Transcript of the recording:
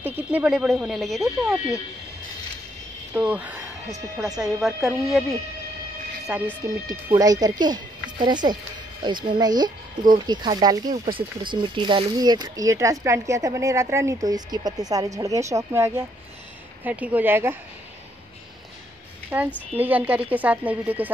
कितने बड़े बड़े होने लगे, देख रहे हैं आप ये। तो इसमें थोड़ा सा ये वर्क करूँगी अभी, सारी इसकी मिट्टी की गुड़ाई करके इस तरह से, और इसमें मैं ये गोबर की खाद डाल के ऊपर से थोड़ी सी मिट्टी डालूंगी। ये ट्रांसप्लांट किया था मैंने रात रानी, तो इसके पत्ते सारे झड़ गए, शौक में आ गया, खैर ठीक हो जाएगा। फ्रेंड्स, नई जानकारी के साथ नई वीडियो के साथ।